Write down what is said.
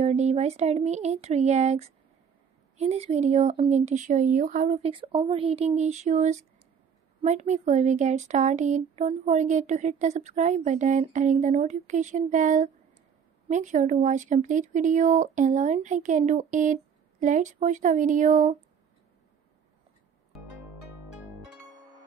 Your device Redmi A3X. In this video, I'm going to show you how to fix overheating issues. But before we get started, don't forget to hit the subscribe button and ring the notification bell. Make sure to watch complete video and learn I can do it. Let's watch the video.